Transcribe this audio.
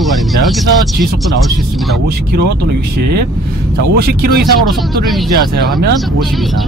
구간입니다. 여기서 G속도 나올 수 있습니다. 50km 또는 60. 자, 50km 이상으로 속도를 유지하세요 하면 50 이상.